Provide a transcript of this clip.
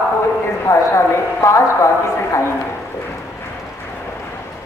आपको इस भाषा में 5 वाक्य सिखाएंगे।